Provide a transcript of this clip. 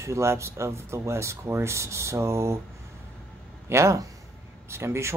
Two laps of the West course, so yeah, it's gonna be short.